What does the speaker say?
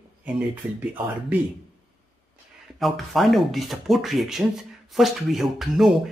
and it will be RB. Now to find out the support reactions, first we have to know